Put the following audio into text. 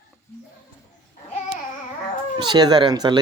शेजाऱ्यांचा लय.